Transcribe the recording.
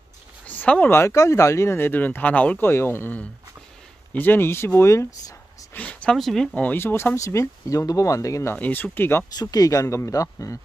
3월 말까지 달리는 애들은 다 나올 거예요. 이제는 25일, 30일? 25, 30일? 이 정도 보면 안 되겠나? 이 숙기가? 숙기 얘기하는 겁니다.